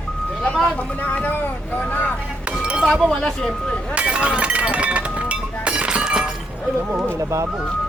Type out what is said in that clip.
Laban! Mo na ano, Lona. Yung babo wala siyempre. Ano mo, yung lababo.